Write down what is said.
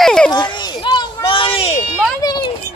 Money! No, money! Money!